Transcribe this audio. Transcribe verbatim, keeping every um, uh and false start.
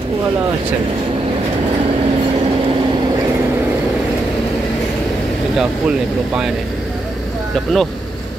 Walah, cen. Udah full nih penumpangnya nih. Udah penuh.